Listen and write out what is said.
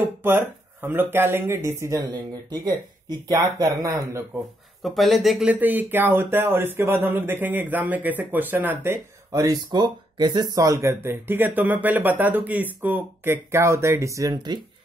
ऊपर हम लोग क्या लेंगे, डिसीजन लेंगे, ठीक है, कि क्या करना है हम लोग को। तो पहले देख लेते हैं ये क्या होता है और इसके बाद हम लोग देखेंगे एग्जाम में कैसे क्वेश्चन आते हैं और इसको कैसे सॉल्व करते हैं, ठीक है। तो मैं पहले बता दूं कि इसको क्या होता है डिसीजन ट्री।